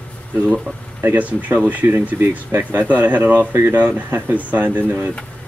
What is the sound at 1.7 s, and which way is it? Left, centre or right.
Speech, right.